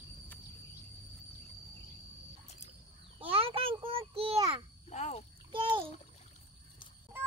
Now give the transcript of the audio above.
Mẹ ơi, con cua kìa. Đâu? Gì?